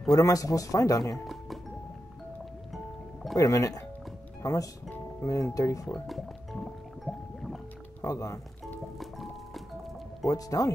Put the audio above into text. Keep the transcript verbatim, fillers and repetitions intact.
What am I supposed to find down here? Wait a minute. How much? A minute and thirty-four. Hold on. What's down here?